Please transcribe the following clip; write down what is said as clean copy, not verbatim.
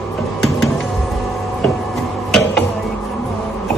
แม้ ใจคะนอง